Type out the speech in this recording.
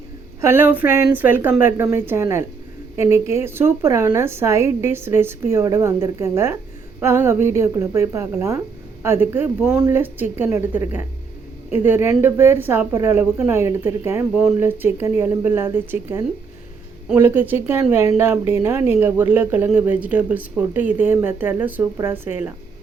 Hello friends, welcome back to my channel. இன்றைக்கி சூப்பரான side dish ரெசிபியோடு வந்திருக்கேங்க. வாங்க வீடியோக்குள்ளே போய் பார்க்கலாம். அதுக்கு போன்லெஸ் சிக்கன் எடுத்திருக்கேன். இது 2 பேர் சாப்பிட்ற அளவுக்கு நான் எடுத்திருக்கேன். Boneless chicken, எலும்பில்லாத chicken. உங்களுக்கு சிக்கன் வேண்டாம் அப்படின்னா நீங்கள் உருளைக்கிழங்கு வெஜிடபிள்ஸ் போட்டு இதே மெத்தடில் சூப்பராக செய்யலாம்.